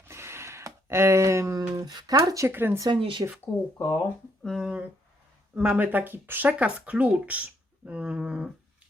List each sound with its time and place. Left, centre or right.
0.1 s a sound: right
1.7 s speech: right
2.1 s speech: right
2.5 s speech: right
2.7 s speech: right
3.5 s speech: centre
4.4 s speech: centre
5.5 s speech: centre